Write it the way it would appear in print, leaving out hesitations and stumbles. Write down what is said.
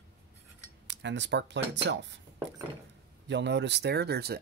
And the spark plug itself. You'll notice there's an